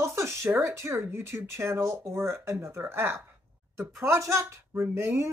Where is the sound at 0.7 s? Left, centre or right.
Right.